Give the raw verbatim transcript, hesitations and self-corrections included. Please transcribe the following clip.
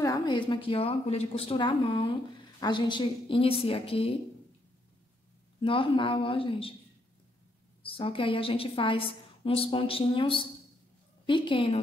Mesmo aqui, ó, agulha de costurar a mão. A gente inicia aqui, normal, ó, gente. Só que aí a gente faz uns pontinhos pequenos.